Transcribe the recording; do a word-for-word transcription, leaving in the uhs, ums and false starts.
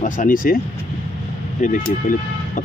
आसानी से। ये देखिए पहले।